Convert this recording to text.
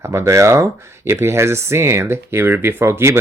한 번 더요. If he has sinned, he will be forgiven.